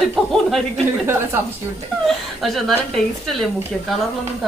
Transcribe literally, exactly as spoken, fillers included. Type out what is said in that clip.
പോകുന്നായിരിക്കും. സംശയമുണ്ട്. പക്ഷെ എന്നാലും ടേസ്റ്റ് അല്ലേ മുഖ്യം, കളറിലൊന്നും.